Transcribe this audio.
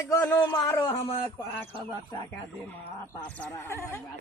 গনু মারো হামাক 1000 টাকা দিমা, তাছাড়া হামাক।